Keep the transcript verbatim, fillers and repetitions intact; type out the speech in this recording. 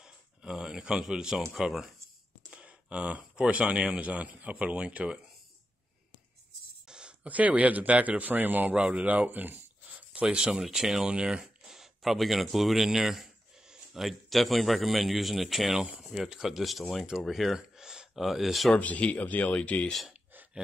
Uh, and it comes with its own cover. Uh, of course, on Amazon. I'll put a link to it. Okay, we have the back of the frame all routed out and placed some of the channel in there. Probably gonna glue it in there. I definitely recommend using the channel. We have to cut this to length over here. Uh, it absorbs the heat of the L E Ds.